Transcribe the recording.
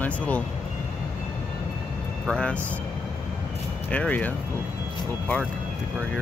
Nice little grass area, little park. I think we're here.